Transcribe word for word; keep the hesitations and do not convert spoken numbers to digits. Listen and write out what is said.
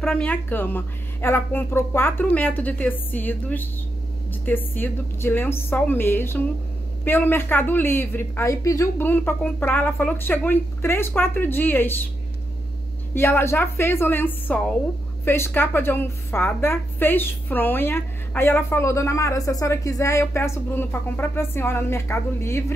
Pra minha cama. Ela comprou quatro metros de tecidos, de tecido, de lençol mesmo, pelo Mercado Livre. Aí pediu o Bruno para comprar, ela falou que chegou em três, quatro dias. E ela já fez o lençol, fez capa de almofada, fez fronha. Aí ela falou: Dona Mara, se a senhora quiser, eu peço o Bruno para comprar para a senhora no Mercado Livre.